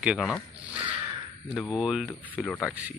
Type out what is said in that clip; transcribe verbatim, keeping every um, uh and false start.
കാണാം. ഇതിന്റെ വേൾഡ് ഫിലോടാക്സി.